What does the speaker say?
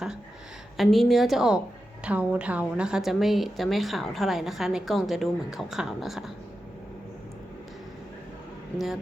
อันนี้เนื้อจะออกเทาๆนะคะ จะไม่ขาวเท่าไหร่นะคะ ในกล้องจะดูเหมือนขาวๆนะคะ เนื้อ